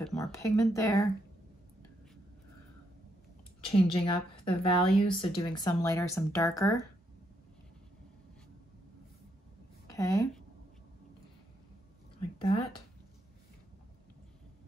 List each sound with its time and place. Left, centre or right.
0.0 s speech: centre
3.6 s speech: centre
9.9 s speech: centre
12.4 s speech: centre